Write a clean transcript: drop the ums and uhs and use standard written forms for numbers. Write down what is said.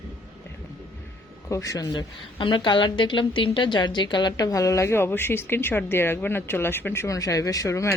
খুব সুন্দর। আমরা কালার দেখলাম তিনটা, যার যে কালারটা ভালো লাগে অবশ্যই স্ক্রিনশট দিয়ে রাখবেন আর চলে আসবেন সুমন সাহেবের শোরুমে।